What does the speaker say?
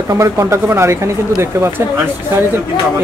নম্বরে কন্ট্যাক্ট করবেন। আর এখানে কিন্তু দেখতে পাচ্ছেন।